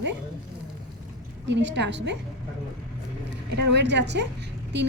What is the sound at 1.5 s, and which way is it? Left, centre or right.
Speech, right.